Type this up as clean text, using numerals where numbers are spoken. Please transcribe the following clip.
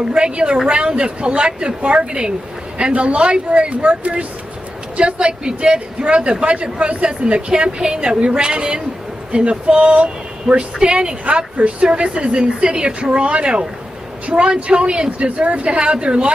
Regular round of collective bargaining, and the library workers, just like we did throughout the budget process and the campaign that we ran in the fall, we're standing up for services in the city of Toronto. Torontonians deserve to have their